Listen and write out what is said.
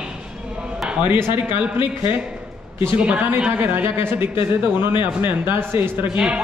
और ये सारी काल्पनिक है, किसी को पता नहीं था कि राजा कैसे दिखते थे, तो उन्होंने अपने अंदाज से इस तरह की।